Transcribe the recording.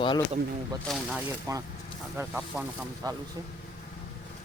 હાલો તમને હું બતાવું, નારિયેળ પણ આગળ કાપવાનું કામ ચાલુ છે.